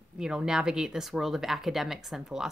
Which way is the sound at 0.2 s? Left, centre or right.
Centre.